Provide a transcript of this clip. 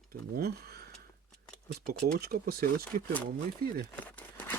Тому розпаковочка посилочки в прямому ефірі.